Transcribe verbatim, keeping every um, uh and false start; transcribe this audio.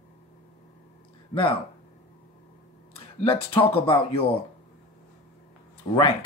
Now, let's talk about your rank.